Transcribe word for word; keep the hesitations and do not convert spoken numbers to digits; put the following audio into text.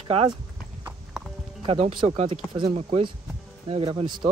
Casa. Cada um pro seu canto aqui fazendo uma coisa, né? Gravando história.